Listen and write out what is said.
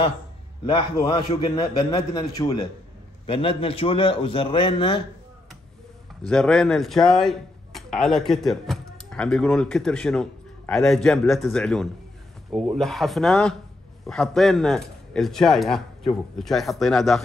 لاحظوا ها شو قلنا، بندنا الشوله، بندنا الشوله وزرينا الشاي على كتر. الحين بيقولون الكتر شنو؟ على جنب، لا تزعلون. ولحفناه وحطينا الشاي، ها شوفوا الشاي حطيناه داخل.